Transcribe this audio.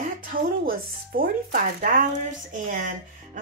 That total was $45, and